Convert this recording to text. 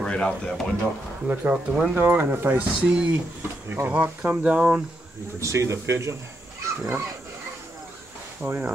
Right out that window. Look out the window, and if I see a hawk come down, You can see the pigeon. Yeah. Oh yeah.